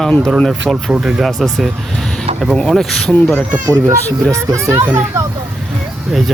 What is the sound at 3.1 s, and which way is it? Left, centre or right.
Speech, left.